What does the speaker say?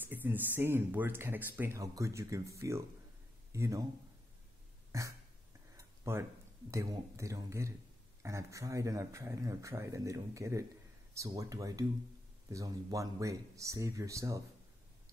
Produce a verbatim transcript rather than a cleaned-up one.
It's insane. Words can't explain how good you can feel, you know? But they won't, they don't get it. And I've tried and I've tried and I've tried and they don't get it. So what do I do? There's only one way. Save yourself.